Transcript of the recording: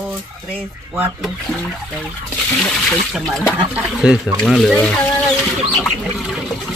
2, 3, 4, 5, 6. No, 6 tamales. 6 tamales, va. 6 tamales.